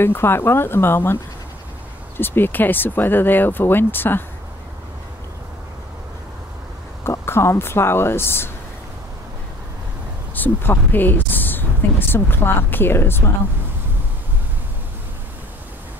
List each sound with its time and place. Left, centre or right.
0.0 s speech: left
2.1 s speech: left
7.1 s speech: left
10.3 s speech: left